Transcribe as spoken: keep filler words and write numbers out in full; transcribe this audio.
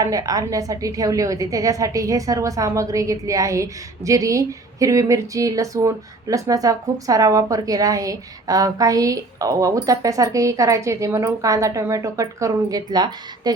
आणण्यासाठी ठेवले होते. त्याच्यासाठी हे सर्व सामग्री घेतली आहे. जिरी, हिरवी मिरची, लसूण, लसणाचा खूप सारा वापर केला आहे. काही उत्तप्प्यासारखेही करायचे होते म्हणून कांदा टोमॅटो कट करून घेतला. त्या.